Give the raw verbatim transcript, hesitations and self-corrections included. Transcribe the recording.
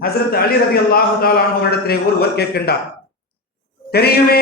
ஹஸ்ரத் அலி ரலியல்லாஹு தஆலா அன்ஹு அவரிடத்திலே ஒருவர் கேட்கின்றார், தெரியுமே.